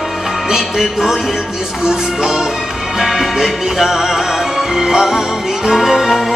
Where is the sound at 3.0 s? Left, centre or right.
Centre.